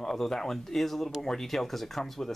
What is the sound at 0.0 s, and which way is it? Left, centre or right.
Speech, centre.